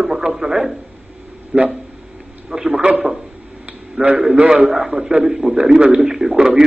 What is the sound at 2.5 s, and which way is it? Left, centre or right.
Speech, centre.